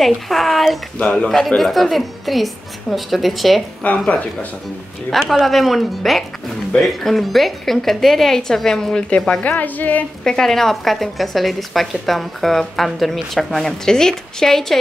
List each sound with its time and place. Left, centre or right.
0.0 s speech: centre
0.9 s speech: centre
1.6 s a woman's voice: centre
4.0 s a woman's voice: left
5.1 s a woman's voice: centre
9.4 s a woman's voice: left
10.2 s a woman's voice: centre